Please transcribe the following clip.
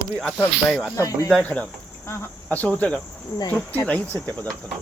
मी आता नाही, आता मी नाही खाणार, असं होतं का? नाही. तृप्ती नाहीच आहे त्या पदार्थात.